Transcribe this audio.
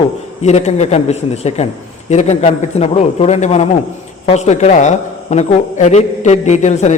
ఈ రకంగా కనిపిస్తుంది. సెకండ్ ఈ రకంగా కనిపించినప్పుడు చూడండి, మనము ఫస్ట్ ఇక్కడ మనకు ఎడిటెడ్ డీటెయిల్స్.